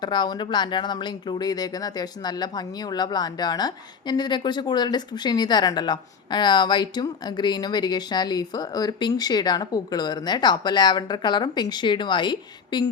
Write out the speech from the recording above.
റാവുവിന്റെ പ്ലാന്റാണ് നമ്മൾ ഇൻക്ലൂഡ് ചെയ്തേക്കുന്നത്. അത്യാവശ്യം നല്ല ഭംഗിയുള്ള പ്ലാന്റാണ്. ഞാൻ ഇതിനെക്കുറിച്ച് കൂടുതൽ ഡിസ്ക്രിപ്ഷൻ ഇനി തരണ്ടല്ലോ. വൈറ്റും ഗ്രീനും വെരിഗേഷൻ ലീഫ്, ഒരു പിങ്ക് ഷെയ്ഡാണ് പൂക്കൾ വരുന്നത് കേട്ടോ. അപ്പോൾ ലാവൻഡർ കളറും പിങ്ക് ഷെയ്ഡുമായി പിങ്ക്.